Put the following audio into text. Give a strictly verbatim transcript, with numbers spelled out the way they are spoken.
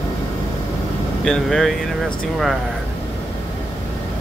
Been a very interesting ride.